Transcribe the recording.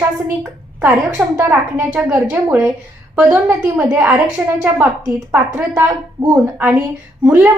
प्रशासनिक कार्यक्षमता राखण्याच्या गरजेमुळे पदोन्नतीमध्ये आरक्षणाच्या बाबतीत पात्रता, गुण आणि मूल्य.